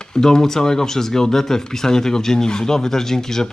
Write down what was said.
Domu całego przez geodetę, wpisanie tego w dziennik budowy. Też dzięki, że